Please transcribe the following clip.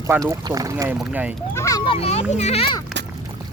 ปลาดุกตัวบักใหญ่บักใหญ่ อาหารหมดแล้วพี่นะ